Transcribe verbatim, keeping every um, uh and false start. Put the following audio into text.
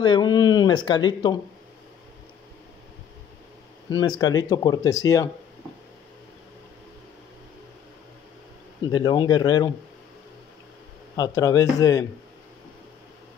De un mezcalito, un mezcalito cortesía de León Guerrero, a través de